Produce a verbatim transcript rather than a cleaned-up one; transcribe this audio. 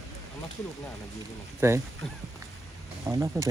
เอามาคือลูกหน้ามายืนอยู่นะ ใส่ อ๋อน่าจะ